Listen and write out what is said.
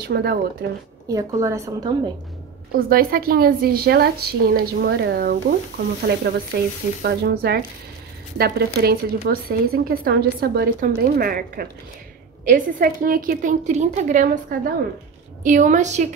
Uma da outra. E a coloração também. Os dois saquinhos de gelatina de morango, como eu falei pra vocês, vocês podem usar da preferência de vocês em questão de sabor e também marca. Esse saquinho aqui tem 30 gramas cada um. E uma xícara.